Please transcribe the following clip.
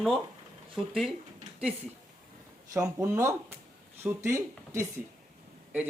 সুতি টিসি, সম্পূর্ণ সুতি টিসি। এই।